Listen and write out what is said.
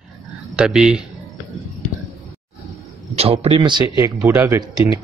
तभी झोपड़ी में से एक बूढ़ा व्यक्ति।